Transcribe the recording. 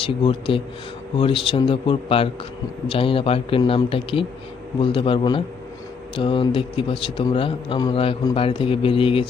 ঘুরতে হরিশ্চন্দ্রপুর পার্ক। জানি না পার্কের নামটা কি, বলতে পারবো না। তো দেখতেই পাচ্ছ তোমরা, আমরা এখন বাড়ি থেকে বেরিয়ে গেছি।